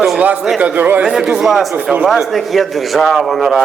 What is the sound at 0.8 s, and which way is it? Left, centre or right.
Speech, right.